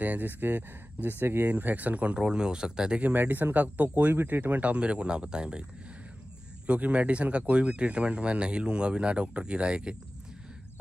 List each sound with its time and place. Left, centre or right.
0.0 s speech: right
1.5 s speech: right
2.1 s speech: centre
3.0 s speech: right